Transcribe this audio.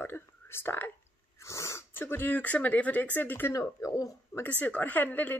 Steg. Så kunne de hygge sig med det, for det er ikke så, de kan nå. Jo, man kan sikkert godt handle lidt.